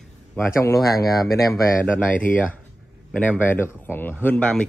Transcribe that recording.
Và trong lô hàng bên em về đợt này thì bên em về được khoảng hơn 30.